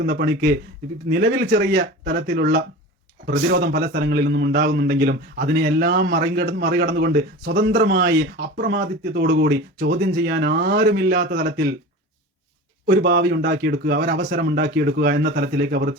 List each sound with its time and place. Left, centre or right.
0.0 s a man's voice: right
12.8 s a man's voice: right